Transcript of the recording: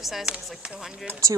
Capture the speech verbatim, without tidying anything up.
Exercising is like two hundred. Two.